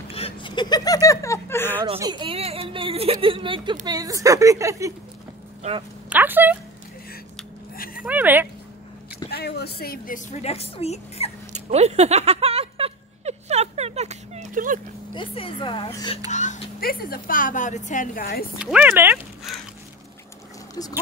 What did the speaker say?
She ate it and made this make a face. Actually, wait a minute. I will save this for next week. This is a 5 out of 10, guys. Wait a minute. Just